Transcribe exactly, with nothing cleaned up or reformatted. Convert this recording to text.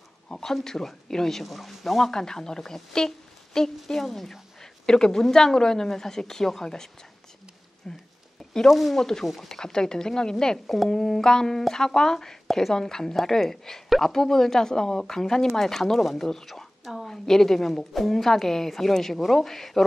어, 컨트롤 이런 식으로 명확한 단어를 그냥 띡, 띡 띄워놓으면 좋아. 이렇게 문장으로 해놓으면 사실 기억하기가 쉽지 않지. 음. 이런 것도 좋을 것 같아. 갑자기 든 생각인데 공감, 사과, 개선, 감사를 앞부분을 짜서 강사님만의 단어로 만들어도 좋아. 어. 예를 들면 뭐 공사개선 이런 식으로.